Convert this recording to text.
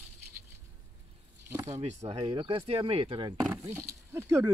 Aztán vissza a helyére. Akkor ezt ilyen méterenként, mi? Hát körül.